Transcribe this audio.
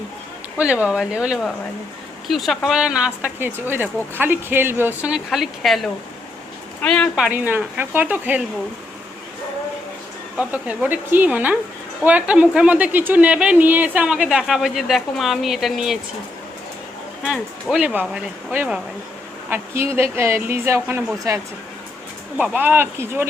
ওলে বাবালে, ওলে বাবালে, কিউ সকালবেলা নাস্তা খেয়েছে। ওই দেখো, ও খালি খেলবে, ওর সঙ্গে খালি খেলো। আমি আর পারি না, আর কত খেলবো, কত খেলবো। ওটা কি মানা, ও একটা মুখের মধ্যে কিছু নেবে, নিয়ে এসে আমাকে দেখাবে যে দেখো মা, আমি এটা নিয়েছি। হ্যাঁ, ওলে বাবারে, ওলে বাবারে। আর কিউ দেখ, লিজা ওখানে বসে আছে। ও বাবা, কি জোর।